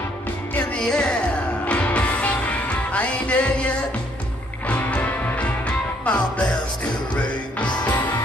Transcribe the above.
In the air. I ain't dead yet. My bell still rings.